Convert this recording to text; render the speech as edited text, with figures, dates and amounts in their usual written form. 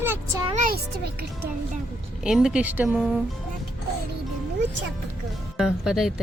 నాకు చాలా ఇష్టం ఇక్కడికి వెళ్ళడానికి. ఎందుకు ఇష్టము? నాకు తెలీదు, నువ్వు చెప్పుకో. పదైతే.